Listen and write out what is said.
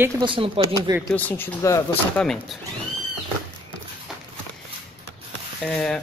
Que você não pode inverter o sentido do assentamento?